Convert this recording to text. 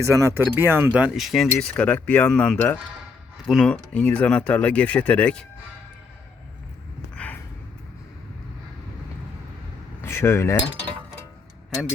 Anahtarı bir yandan işkenceyi sıkarak bir yandan da bunu İngiliz anahtarla gevşeterek şöyle hem